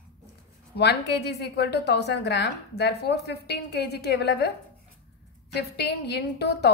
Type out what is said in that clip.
1 kg is equal to 1000 gram. Therefore 15 kg க்கு எவ்வளவு? 15 into